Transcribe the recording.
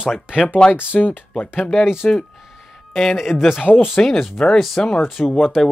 Like pimp-like suit, like Pimp Daddy suit. And this whole scene is very similar to what they